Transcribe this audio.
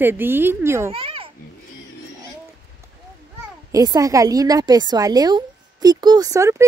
Cedinho. Essas galinhas, pessoal, eu fico surpresa.